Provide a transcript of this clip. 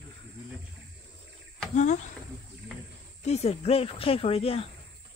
Huh? This is a great cave already.